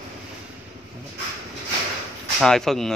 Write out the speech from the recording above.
Hai phần.